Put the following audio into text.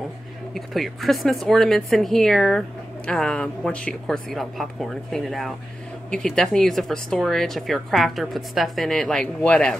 You can put your Christmas ornaments in here. Once you, of course, eat all the popcorn and clean it out. You could definitely use it for storage. If you're a crafter, put stuff in it, like whatever.